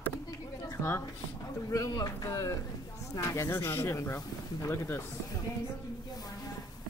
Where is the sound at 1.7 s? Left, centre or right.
Left.